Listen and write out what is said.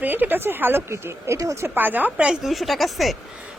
Print, এটা হচ্ছে hello Kitty, এটা হচ্ছে পাজামা, প্রাইস 200 টাকা সেট।